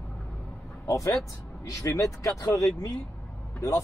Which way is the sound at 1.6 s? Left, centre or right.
Left.